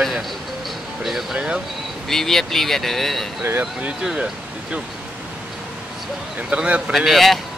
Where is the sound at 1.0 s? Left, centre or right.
Centre.